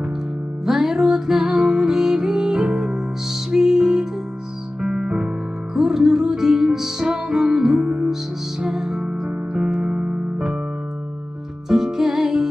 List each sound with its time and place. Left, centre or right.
0.7 s music: centre
11.7 s music: centre